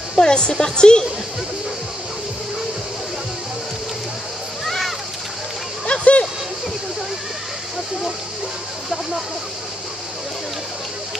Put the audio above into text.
Voilà, c'est parti. Parfait.